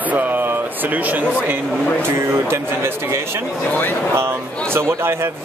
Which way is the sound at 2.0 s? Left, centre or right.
Right.